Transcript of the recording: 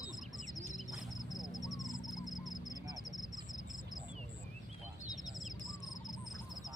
นี่น่าจะ2 โลว่า